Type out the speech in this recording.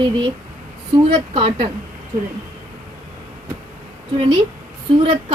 ఇది సూరత్ కాటన్. చూడండి చూడండి, సూరత్.